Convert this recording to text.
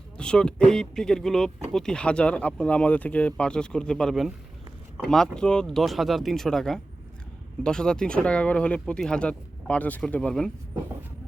দর্শক, এই প্রিকেটগুলো প্রতি হাজার আপনারা আমাদের থেকে পারচেস করতে পারবেন মাত্র 10,300 টাকা। 10,300 টাকা করে হলে প্রতি হাজার পারচেস করতে পারবেন।